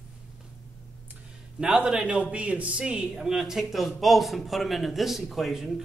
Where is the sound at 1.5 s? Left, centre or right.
Centre.